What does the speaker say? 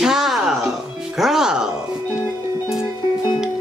Child, girl.